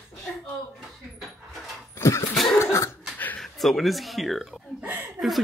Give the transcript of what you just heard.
Oh, shoot. Someone is here. It's like.